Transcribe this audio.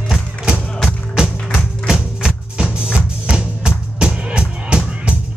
(no speech)